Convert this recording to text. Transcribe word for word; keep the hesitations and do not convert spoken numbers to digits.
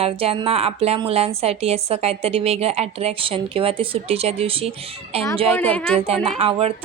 ज्यांना आपल्या मुलांसाठी असं काहीतरी वेगळं अट्रॅक्शन किंवा ते सुट्टीच्या दिवशी एन्जॉय करतील, त्यांना आवडतं.